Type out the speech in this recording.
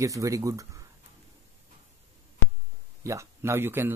Gives very good. Yeah, now you can